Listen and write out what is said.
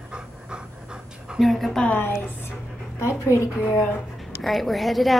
Our goodbyes. Bye, pretty girl. All right, we're headed out.